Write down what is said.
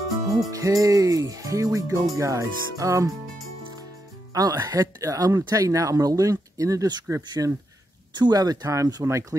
Okay, here we go, guys. I'm going to tell you now, I'm going to link in the description two other times when I clean.